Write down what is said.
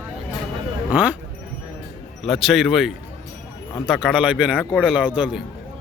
1,20,000. అంతా కడలు అయిపోయినా కోడలు అవుతుంది.